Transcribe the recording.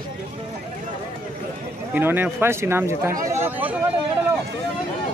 इन्होंने फर्स्ट इनाम जीता।